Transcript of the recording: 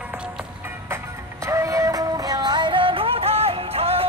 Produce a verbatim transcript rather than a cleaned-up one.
这夜无眠，爱的路太长。